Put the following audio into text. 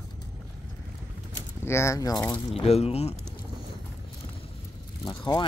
Ra giò gì đư luôn á. Mà khó.